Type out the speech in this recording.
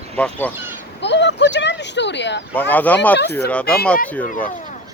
Bak bak. Baba bak, kocaman düştü oraya. Bak adam atıyor, adam atıyor bak.